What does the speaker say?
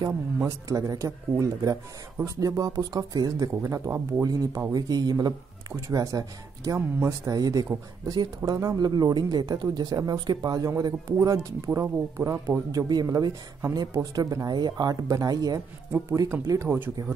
क्या मस्त लग रहा है, क्या कूल लग रहा है। और जब आप उसका फेस देखोगे ना तो आप बोल ही नहीं पाओगे कि ये मतलब कुछ वैसा है, क्या मस्त है ये देखो। बस ये थोड़ा ना मतलब लोडिंग लेता है, तो जैसे अब मैं उसके पास जाऊंगा देखो पूरा जो भी है मतलब हमने पोस्टर बनाया है, आर्ट बनाई है, वो पूरी कंप्लीट हो चुकी है।